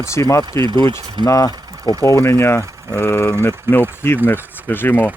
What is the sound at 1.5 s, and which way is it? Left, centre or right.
Speech, right.